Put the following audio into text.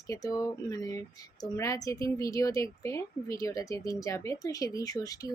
আজকে তো মানে তোমরা যেদিন ভিডিও দেখবে, ভিডিওটা যেদিন যাবে তো সেদিন ষষ্ঠী।